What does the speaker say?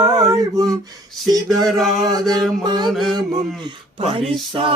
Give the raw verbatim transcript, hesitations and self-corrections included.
வாழ்வும் சிதறாத மனமும் பரிசா.